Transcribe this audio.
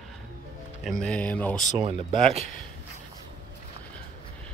And then also in the back.